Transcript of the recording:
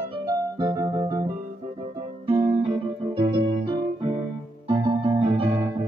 (no speech)